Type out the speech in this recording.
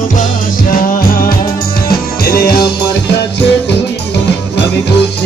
ভালোবাসা এলে আমার কাছে তুই, আমি বুঝে।